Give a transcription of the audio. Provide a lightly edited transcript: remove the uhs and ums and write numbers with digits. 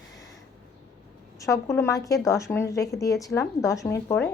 সবগুলো মাখিয়ে 10 মিনিট রেখে দিয়েছিলাম। 10 মিনিট পরে।